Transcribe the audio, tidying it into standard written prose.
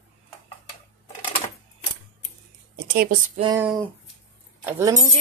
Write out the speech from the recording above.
A tablespoon of lemon juice.